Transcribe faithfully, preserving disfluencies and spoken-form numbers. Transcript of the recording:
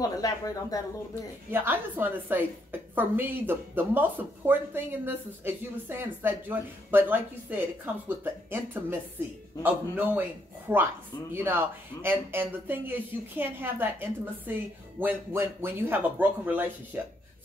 Want to elaborate on that a little bit? Yeah, I just want to say, for me, the, the most important thing in this is, as you were saying, is that joy. But like you said, it comes with the intimacy mm-hmm. of knowing Christ, mm-hmm. you know. Mm-hmm. And, and the thing is, you can't have that intimacy when, when, when you have a broken relationship.